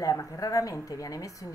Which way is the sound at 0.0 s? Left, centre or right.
Left.